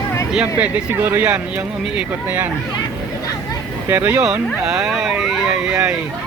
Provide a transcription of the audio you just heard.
Yan, pwede siguro yan, yung umiikot na yan. Pero yon ay, ay, ay.